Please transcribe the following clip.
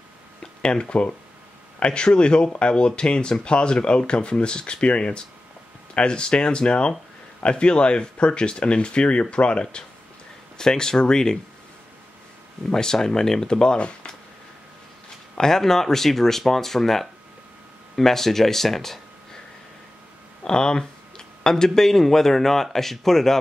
End quote. I truly hope I will obtain some positive outcome from this experience. As it stands now, I feel I have purchased an inferior product. Thanks for reading. I signed my name at the bottom. I have not received a response from that message I sent. I'm debating whether or not I should put it up.